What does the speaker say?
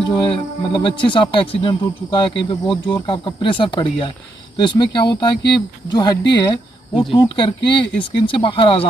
जो है मतलब अच्छे से आपका एक्सीडेंट हो चुका है, कहीं पे बहुत जोर का आपका प्रेशर पड़ गया है, तो इसमें क्या होता है कि जो हड्डी है वो टूट करके स्किन से बाहर आ।